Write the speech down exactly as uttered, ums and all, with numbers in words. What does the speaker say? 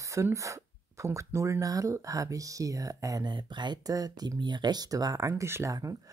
fünf Punkt null Nadel habe ich hier eine Breite, die mir recht war, angeschlagen.